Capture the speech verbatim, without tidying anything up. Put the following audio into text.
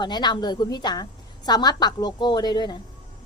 อแนะนำเลยคุณพี่จ๋าสามารถปักโลโก้ได้ด้วยนะ